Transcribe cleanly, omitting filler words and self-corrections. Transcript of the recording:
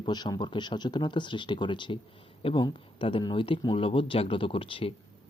বিপদ সম্পর্কে সচেতনতা সৃষ্টি করেছি এবং তাদের নৈতিক মূল্যবোধ জাগ্রত করছি।